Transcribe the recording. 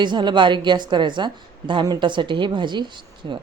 झालं बारीक गॅस करायचा. 10 मिनटासाठी ही भाजी.